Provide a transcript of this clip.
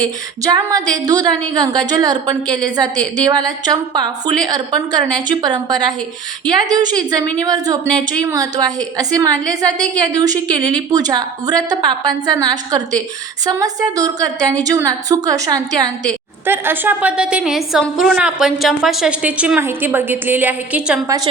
ज्यामध्ये दूध आणि गंगाजल अर्पण केले जाते. देवाला चंपा फुले अर्पण करण्याची परंपरा आहे. या दिवशी जमिनीवर झोपण्याचेही महत्त्व आहे. असे मानले जाते की या दिवशी केलेली पूजा, व्रत पापांचा नाश करते, समस्या दूर करते आणि जीवनात सुख शांती आणते. तर अशा पद्धतीने संपूर्ण आपण चंपाषष्ठीची माहिती बघितलेली आहे की चंपा.